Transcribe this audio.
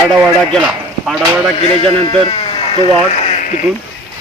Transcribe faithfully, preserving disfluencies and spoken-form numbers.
आरडाओरडा केला. आरडाओरडा केल्याच्या नंतर तो वाघ तिथून.